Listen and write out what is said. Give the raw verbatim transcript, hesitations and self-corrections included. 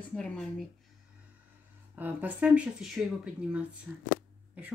Нормальный. Поставим сейчас еще его подниматься. Еще.